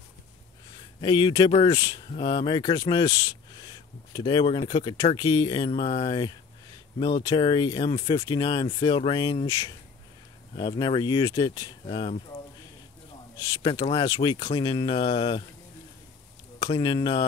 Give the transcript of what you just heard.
Hey YouTubers, Merry Christmas. Today we're going to cook a turkey in my military M59 field range. I've never used it. Spent the last week cleaning.